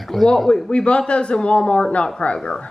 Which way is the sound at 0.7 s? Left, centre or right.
Left.